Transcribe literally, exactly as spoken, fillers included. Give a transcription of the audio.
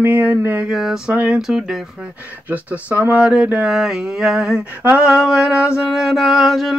Me a nigga, something too different, just to some other day. Yeah. I when I was in.